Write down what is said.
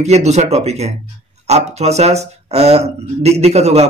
ये दूसरा टॉपिक है, आप थोड़ा सा दिक्कत होगा।